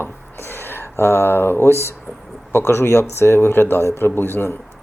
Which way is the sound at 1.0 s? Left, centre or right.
Left.